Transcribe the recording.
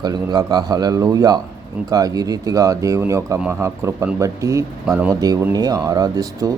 కలుగునుగాక. హల్లెలూయా. ఇంకా ఈ రీతిగా దేవుని యొక్క మహాకృపను బట్టి మనము దేవుణ్ణి ఆరాధిస్తూ.